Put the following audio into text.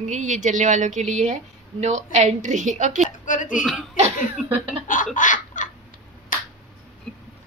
ये जलने वालों के लिए है, no entry. Okay.